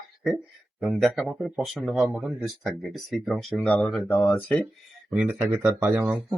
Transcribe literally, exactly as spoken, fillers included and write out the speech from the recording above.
এবং দেখা মাত্র পছন্দ হওয়ার মতন ড্রেস থাকবে। এটা স্লিপের অংশ কিন্তু আলাদা করে দেওয়া আছে এবং এটা থাকবে তার পাজামার অংশ।